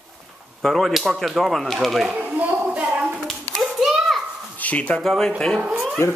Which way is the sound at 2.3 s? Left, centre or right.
Right.